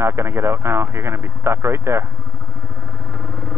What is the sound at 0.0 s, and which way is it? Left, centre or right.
Speech, right.